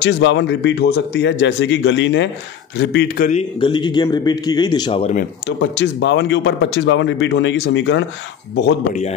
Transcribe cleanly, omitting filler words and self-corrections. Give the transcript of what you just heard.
25-52 repeat हो सकती है, जैसे कि गली ने रिपीट करी, गली की गेम रिपीट की गई दिशावर में। तो 25-52 के ऊपर 25-52 रिपीट होने की समीकरण बहुत बढ़िया है।